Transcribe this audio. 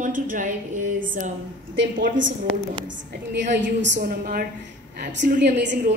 Want to drive is the importance of role models. I think Neha, you, Sonam are absolutely amazing role.